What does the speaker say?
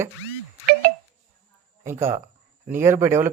ఇంకా near by develop.